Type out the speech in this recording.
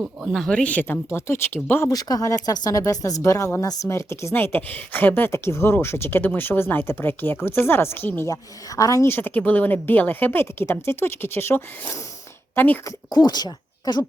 На горищі там платочків бабушка Галя, царство небесне, збирала на смерть такі, знаєте, хебе такі в горошочок. Я думаю, що ви знаєте, про які я кажу. Це зараз хімія. А раніше такі були вони біле хебе, такі там цвіточки чи що. Там їх куча. Кажу,